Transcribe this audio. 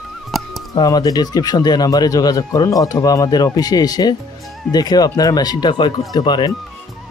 আমাদের ডিসক্রিপশন দেওয়া নাম্বারে যোগাযোগ করুন অথবা আমাদের অফিসে এসে দেখেও আপনারা মেশিনটা ক্রয় করতে পারেন।